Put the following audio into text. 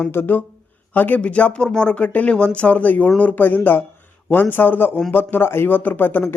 ಅಂಥದ್ದು. ಹಾಗೆ ಬಿಜಾಪುರ ಮಾರುಕಟ್ಟೆಯಲ್ಲಿ 1700 ರೂಪಾಯಿದಿಂದ 1950 ರೂಪಾಯಿ ತನಕ.